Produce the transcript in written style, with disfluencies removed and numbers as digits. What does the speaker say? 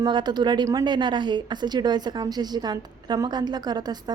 मग आता तुला डिमांड येणार आहे, असं चिडवायचं काम शशिकांत रमाकांतला करत असताना.